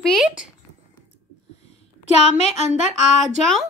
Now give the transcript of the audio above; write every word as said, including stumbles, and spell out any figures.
Repeat, क्या मैं अंदर आ जाऊं?